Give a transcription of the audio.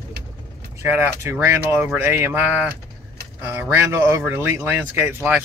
Shout out to Randall over at AMI, Randall over at Elite Landscapes Life.